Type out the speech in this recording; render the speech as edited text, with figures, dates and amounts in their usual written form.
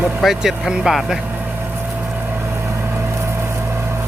หมดไป 7,000 บาทนะ